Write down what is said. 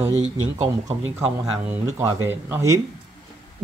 Những con 1090 hàng nước ngoài về nó hiếm.